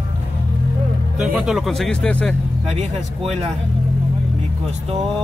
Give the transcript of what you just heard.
¿Tú en cuánto lo conseguiste ese? La vieja escuela. Me costó.